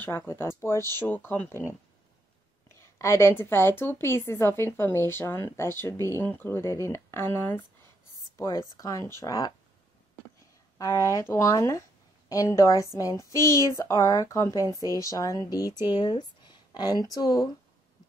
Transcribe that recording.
With a sports shoe company. Identify two pieces of information that should be included in Anna's sports contract. All right, one, endorsement fees or compensation details, and two,